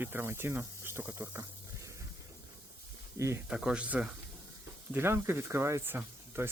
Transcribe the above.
Травертіно, штукатурка. І також з ділянки відкривається той